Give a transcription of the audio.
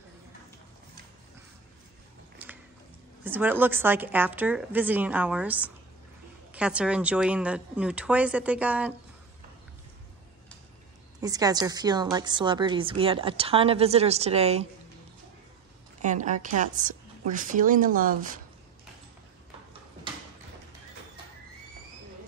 This is what it looks like after visiting hours. Cats are enjoying the new toys that they got. These guys are feeling like celebrities. We had a ton of visitors today, and our cats were feeling the love.